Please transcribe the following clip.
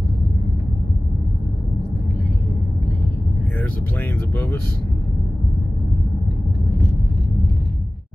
The plane, the plane. Yeah, there's the planes above us.